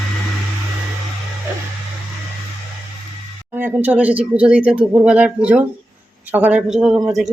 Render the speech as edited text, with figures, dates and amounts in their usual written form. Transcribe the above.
আমি এখন চলে এসেছি পুজো দিতে, দুপুরবেলার পুজো। সকালের পুজো তো তোমরা দেখলে।